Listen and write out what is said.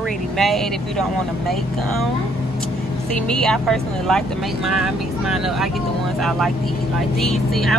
Already made if you don't want to make them. See, me, I personally like to make mine. I mix mine up. I get the ones I like to eat. Like these, see, I